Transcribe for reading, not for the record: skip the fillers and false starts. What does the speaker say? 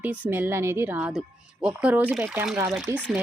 Smell అనేది రాదు. ఒక్కరోజు పెట్టాం కాబట్టి స్మెల్.